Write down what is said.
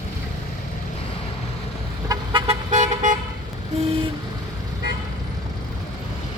(no speech)